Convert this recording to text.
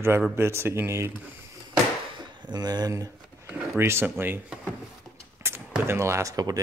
Driver bits that you need. And then recently, within the last couple